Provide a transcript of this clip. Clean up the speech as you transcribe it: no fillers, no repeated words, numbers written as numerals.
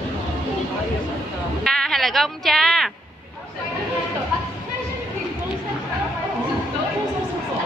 Hay là Gong Cha?